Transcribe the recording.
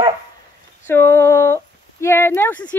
So, yeah, Nelson's here.